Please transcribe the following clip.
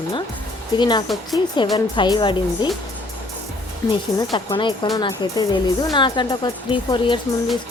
ఇది నాకు వచ్చి 7,500 పడింది మిషన్. తక్కువనో ఎక్కువనో నాకైతే తెలీదు. నాకంటే ఒక 3-4 ఇయర్స్ ముందు.